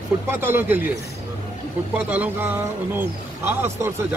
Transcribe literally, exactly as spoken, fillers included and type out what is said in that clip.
Footpath वालों के लिए, फुटपाथ वालों का उन्होंने खास तौर से।